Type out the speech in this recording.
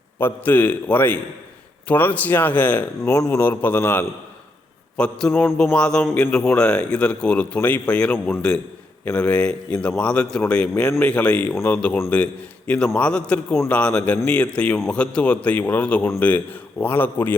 10 வரை தொடர்ச்சியாக நோன்பு நோற்பதனால் 10 நோன்பு மாதம் என்று கூட இதற்கு ஒரு துணை பெயரும் உண்டு. எனவே இந்த மாதத்தினுடைய மேன்மைகளை உணர்ந்து கொண்டு, இந்த மாதத்திற்கு உண்டான கண்ணியத்தையும் மகத்துவத்தையும் உணர்ந்து கொண்டு வாழக்கூடிய.